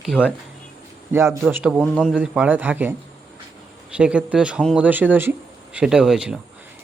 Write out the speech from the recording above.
কী হয় যে 8-10টা বন্ধুবান্ধব যদি পাড়ায় থাকে, সেক্ষেত্রে সঙ্গদোষে দোষী, সেটাই হয়েছিল।